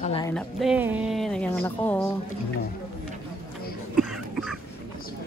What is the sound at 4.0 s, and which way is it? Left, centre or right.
Cough, centre.